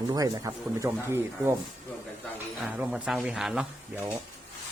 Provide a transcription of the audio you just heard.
ด้วยนะครับ คุณผู้ชมที่ร่วม ร่วมกันสร้างวิหาร ร่วมกันสร้างวิหารเนาะเดี๋ยว